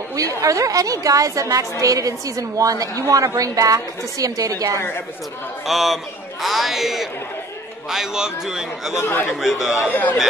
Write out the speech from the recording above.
Are there any guys that Max dated in season 1 that you want to bring back to see him date again? I love working with Matt.